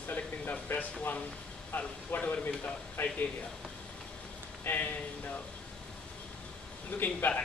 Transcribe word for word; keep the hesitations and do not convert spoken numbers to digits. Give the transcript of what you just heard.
Selecting the best one or whatever may be the criteria. And uh, looking back.